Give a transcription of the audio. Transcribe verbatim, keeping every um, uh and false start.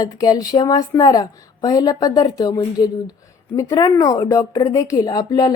Calcium असणारा पहिला पदार्थ म्हणजे दूध. मित्रांनो, डॉक्टर देखील आपल्याला.